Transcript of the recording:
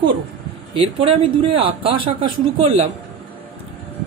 করো। এরপরে আমি দূরে আকাশ আঁকা শুরু করলাম।